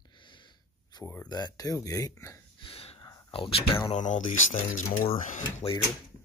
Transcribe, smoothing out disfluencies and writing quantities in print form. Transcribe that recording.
for that tailgate. I'll expound on all these things more later.